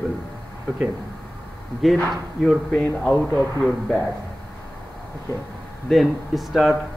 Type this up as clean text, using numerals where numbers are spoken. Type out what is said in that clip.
Okay, get your pain out of your back. Okay, then start.